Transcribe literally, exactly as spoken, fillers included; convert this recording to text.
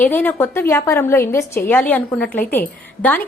ఏదైనా కొత్త వ్యాపారంలో ఇన్వెస్ట్ చేయాలి అనుకున్నట్లయితే దానికి.